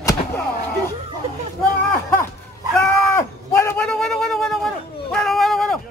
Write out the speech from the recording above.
Bueno, bueno, bueno, bueno, bueno, bueno, bueno, bueno, bueno.